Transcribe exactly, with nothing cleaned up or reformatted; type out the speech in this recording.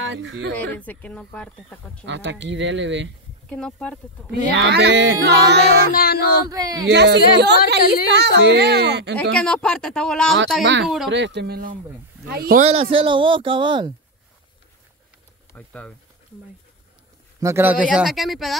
Espérense que no parte esta cochina. Hasta aquí dele, ve. Que no parte esto. No, ve. No, ve, no, ve. Ya sintió que ahí estaba. Sí, es que no parte, está volado, ah, está bien duro. Présteme el hombre. Joel, hacelo vos, cabal. Ahí está, ve. No creo que sea. Ya saqué mi pedazo.